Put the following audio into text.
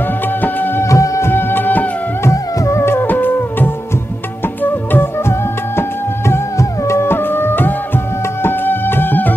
(no speech)